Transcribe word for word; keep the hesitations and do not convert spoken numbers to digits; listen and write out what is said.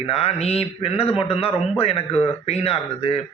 நீ பண்ணது மட்டும்தான் ரொம்ப எனக்கு பெயினாக இருந்தது.